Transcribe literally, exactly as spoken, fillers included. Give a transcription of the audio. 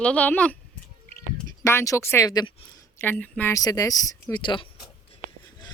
Alalı ama ben çok sevdim. Yani Mercedes Vito.